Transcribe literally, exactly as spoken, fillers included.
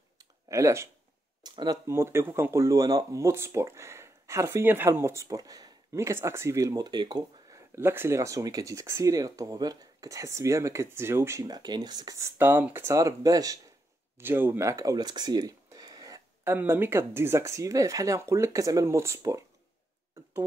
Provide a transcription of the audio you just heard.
علاش أنا mode éco كنقول له أنا mode sport، حرفيا بحال mode sport. ملي كت activer ال mode éco، l'accélération ملي كتجي تكسيري على الطوموبيل كتحس بها ما كتجاوبش معاك، يعني خصك تصطام كثر باش تجاوب معاك اولا تكسيري. اما ملي ك désactiver بحال نقول لك كتعمل mode sport.